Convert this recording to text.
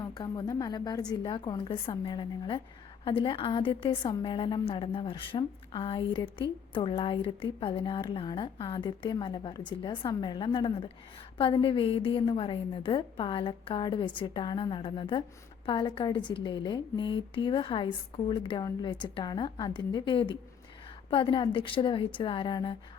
നോക്കാൻ പോകുന്ന മലബാർ ജില്ലാ കോൺഗ്രസ് സമ്മേളനങ്ങൾ. അതിലെ ആദ്യത്തെ സമ്മേളനം നടന്ന വർഷം 1916 ആദ്യത്തെ മലബാർ ജില്ലാ സമ്മേളനം നടന്നത്. അപ്പോൾ അതിന്റെ വേദി എന്ന് പറയുന്നത് പാലക്കാട് വെച്ചിട്ടാണ് നടന്നത്. പാലക്കാട് ജില്ലയിലെ native high school ഗ്രൗണ്ടിൽ വെച്ചിട്ടാണ് അതിന്റെ വേദി. അപ്പോൾ അതിന് അധ്യക്ഷത വഹിച്ചത് ആരാണ്?